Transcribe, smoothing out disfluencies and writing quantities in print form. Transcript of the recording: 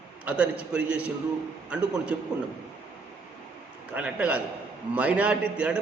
అతని పెళ్లి చేసిండ్రు అంటూ కొన్ని చెప్పుకున్నాం. కానీ అట్ట కాదు, మైనార్టీ తినడం.